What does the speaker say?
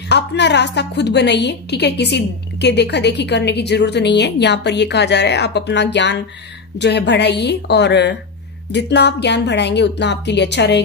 अपना रास्ता खुद बनाइए, ठीक है, किसी के देखा देखी करने की जरूरत नहीं है। यहाँ पर ये कहा जा रहा है आप अपना ज्ञान जो है बढ़ाइए और जितना आप ज्ञान बढ़ाएंगे उतना आपके लिए अच्छा रहेगा।